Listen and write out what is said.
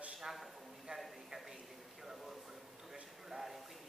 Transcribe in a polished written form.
Affascinato a comunicare per i capelli, perché io lavoro con le culture cellulari, quindi.